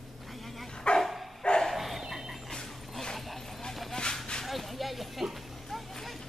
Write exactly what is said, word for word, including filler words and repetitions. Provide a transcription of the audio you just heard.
Ay, ay, ay. Ay, ay, ay, ay, ay, ay, ay, ay, ay.